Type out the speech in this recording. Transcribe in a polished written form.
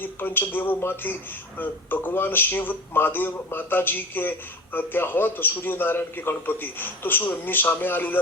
પંચદેવોમાંથી ભગવાન શિવ, મહાદેવ, માતાજી કે ત્યાં હોત સૂર્યનારાયણ કે ગણપતિ, તો શું એમની સામે આ લીલા?